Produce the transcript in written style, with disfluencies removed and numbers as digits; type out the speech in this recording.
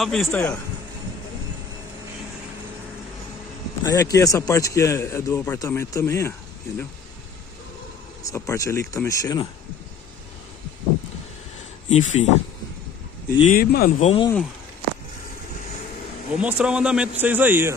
A vista aí, ó. Aí aqui essa parte que é do apartamento também, ó. Entendeu? Essa parte ali que tá mexendo, ó. Enfim. E, mano, vou mostrar o andamento pra vocês aí, ó.